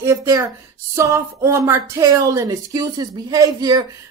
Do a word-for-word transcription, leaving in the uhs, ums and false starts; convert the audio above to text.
If they're soft on Martell and excuse his behavior.